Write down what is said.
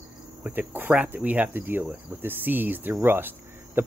With the crap that we have to deal with, with the seas, the rust, the